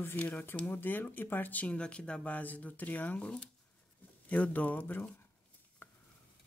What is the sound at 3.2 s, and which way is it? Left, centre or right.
Speech, centre.